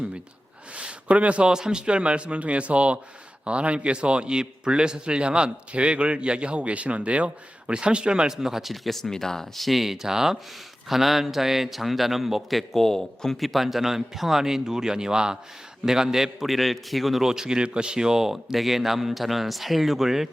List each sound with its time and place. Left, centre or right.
1.0 s a man's voice: right; by 8.7 s centre
8.7 s a man's voice: centre
13.4 s a man's voice: centre
17.2 s speech: centre